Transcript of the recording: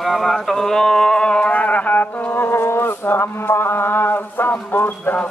Bhagavato arahato sammāsambuddhassa.